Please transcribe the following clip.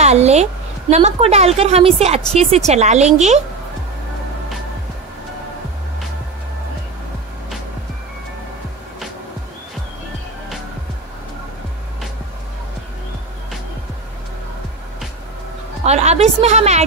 डाल लें। नमक को डालकर हम इसे अच्छे से चला लेंगे। और अब इसमें हम ऐड